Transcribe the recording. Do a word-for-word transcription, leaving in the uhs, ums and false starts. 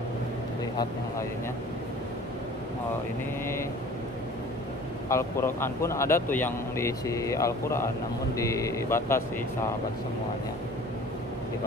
Lihat yang lainnya. Oh, ini Al-Quran pun ada tuh yang diisi Al-Quran, namun dibatasi sahabat semuanya.